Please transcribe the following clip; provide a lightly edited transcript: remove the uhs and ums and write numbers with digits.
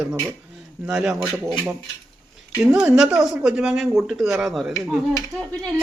വരുന്നുള്ളൂ. എന്നാലും അങ്ങോട്ട് പോകുമ്പം ഇന്നത്തെ ദിവസം കൊഞ്ചുമാങ്ങയും കൂട്ടിട്ട് കയറാന്ന് പറയുന്നില്ലേ? പിന്നെ.